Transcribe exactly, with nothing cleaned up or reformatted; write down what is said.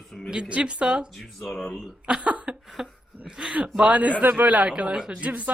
Melike. Git cips al. Cips zararlı. Bahanesi de böyle Gerçekten ama bak arkadaşlar. Cips. Cips.